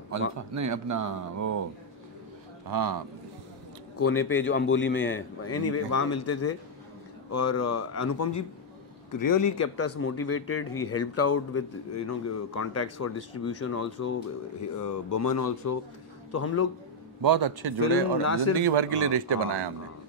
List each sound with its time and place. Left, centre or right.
0.6 s speech: right
2.6 s speech: right
4.0 s a man's voice: left
17.2 s speech: right